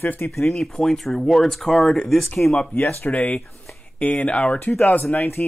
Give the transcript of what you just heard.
50 Panini Points Rewards card. This came up yesterday in our 2019